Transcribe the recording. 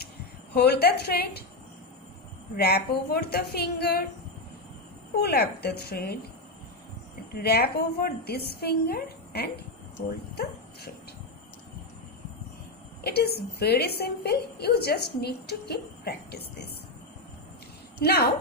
Hold the thread, wrap over the finger, pull up the thread, wrap over this finger and hold the thread. It is very simple. You just need to keep practice this. Now